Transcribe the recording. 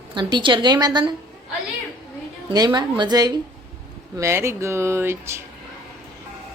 અને ટીચર ગઈમાં તને? ગઈમાં મજા આવી? Very good.